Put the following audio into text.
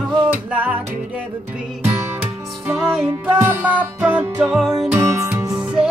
All I could ever be is flying by my front door, and it's the